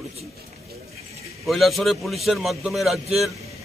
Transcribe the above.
করেছি। কৈলাসহরে পুলিশের মাধ্যমে রাজ্যের